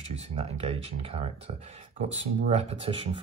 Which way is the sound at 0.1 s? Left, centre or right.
Right.